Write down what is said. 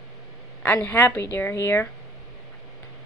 I'm happy they're here.